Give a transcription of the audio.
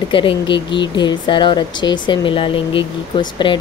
करेंगे घी ढेर सारा और अच्छे से मिला लेंगे घी को स्प्रेड।